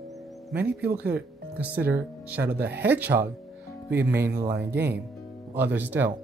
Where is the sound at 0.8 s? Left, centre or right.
Right.